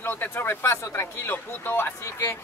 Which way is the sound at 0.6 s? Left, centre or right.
Left.